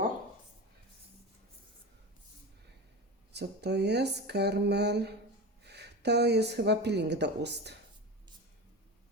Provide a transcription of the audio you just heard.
Co to jest? Karmel. To jest chyba peeling do ust.